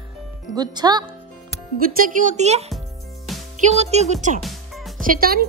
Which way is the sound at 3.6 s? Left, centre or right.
Right.